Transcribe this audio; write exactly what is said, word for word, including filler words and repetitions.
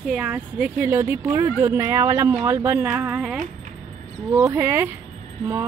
यहाँ से देखिए लोदीपुर जो नया वाला मॉल बन रहा है वो है मॉल।